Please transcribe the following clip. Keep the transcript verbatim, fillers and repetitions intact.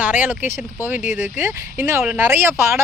நிறையா லொக்கேஷனுக்கு போக வேண்டியது இருக்குது. இன்னும் அவளை நிறைய பாடம்.